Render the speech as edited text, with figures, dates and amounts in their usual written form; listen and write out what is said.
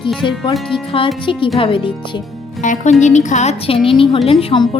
কিসের পর কি খাওয়াচ্ছে, কিভাবে দিচ্ছে। এখন যিনি খাওয়াচ্ছেন ইনি হলেন।